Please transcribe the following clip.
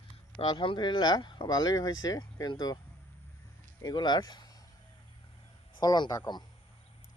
তো আলহামদুলিল্লাহ ভালোই হয়েছে, কিন্তু এগুলার ফলনটা কম।